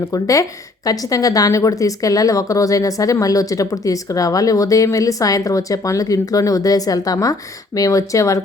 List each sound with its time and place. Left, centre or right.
0.1 s a woman's voice: left